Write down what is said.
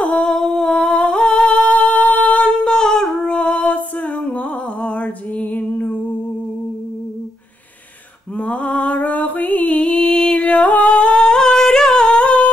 Amháin ba rós i ngairdín thú, Mar a ghaoth.